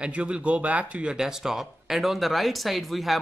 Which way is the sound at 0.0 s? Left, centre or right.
Right.